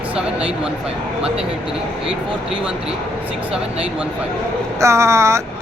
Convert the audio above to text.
7915. ಮತ್ತೆ ಹೇಳ್ತೀನಿ, 8431367915.